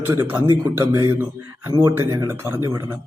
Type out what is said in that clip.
ഒരു പന്നിക്കൂട്ടം മേയുന്നു, അങ്ങോട്ട് ഞങ്ങൾ പറഞ്ഞു വിടണം.